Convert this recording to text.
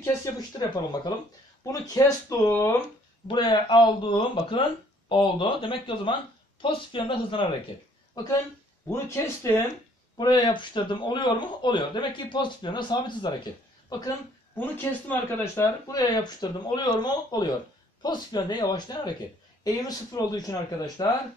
Kes yapıştır yapalım bakalım. Bunu kestim. Buraya aldım. Bakın oldu. Demek ki o zaman pozitif yönde hızlanan hareket. Bakın bunu kestim. Buraya yapıştırdım. Oluyor mu? Oluyor. Demek ki pozitif yönde sabit hız hareket. Bakın bunu kestim arkadaşlar. Buraya yapıştırdım. Oluyor mu? Oluyor. Pozitif yönde yavaşlayan hareket. Eğimi sıfır olduğu için arkadaşlar.